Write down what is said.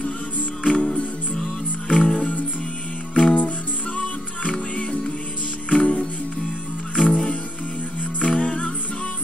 Love song, so tired of tears, so done with wishing you were still here. Said I'm so.